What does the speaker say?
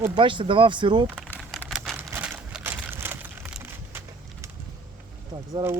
От бачите, давав сироп. Так, зараз.